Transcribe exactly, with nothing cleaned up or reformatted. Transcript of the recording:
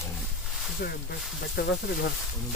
ব্যাগটা আছে ঘর।